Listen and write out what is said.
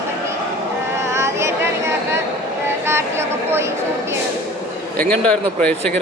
ആദ്യമായിട്ടാണ് ഇങ്ങനെയൊക്കെ കാട്ടിലൊക്കെ പോയി ഷൂട്ട് ചെയ്യണത്. എങ്ങനെയുണ്ടായിരുന്നു പ്രേക്ഷകർ?